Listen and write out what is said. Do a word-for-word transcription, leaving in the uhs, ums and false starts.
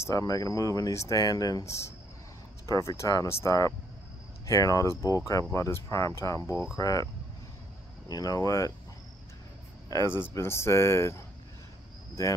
Start making a move in these standings. It's perfect time to stop hearing all this bull crap about this primetime bull crap. You know what? As it's been said, Dan.